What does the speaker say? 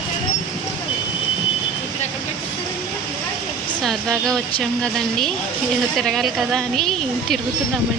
సరదాగా వచ్చాం కదండి, ఏదో తిరగాలి కదా అని తిరుగుతున్నామండి.